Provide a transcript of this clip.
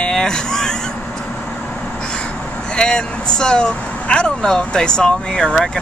And so I don't know if they saw me or recognized.